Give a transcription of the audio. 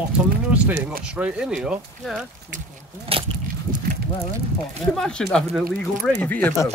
On the new estate and got straight in here. Yeah. Well, can you imagine having an illegal rave here, bro?